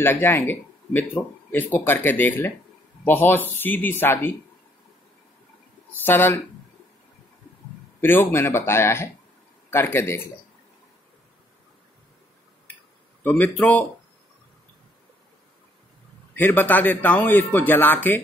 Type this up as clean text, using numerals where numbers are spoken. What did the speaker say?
लग जाएंगे। मित्रों, इसको करके देख लें, बहुत सीधी सादी सरल प्रयोग मैंने बताया है, करके देख लें। तो मित्रों, फिर बता देता हूं, इसको जला के।